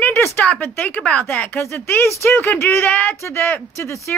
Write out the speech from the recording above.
Need to stop and think about that, because if these two can do that to the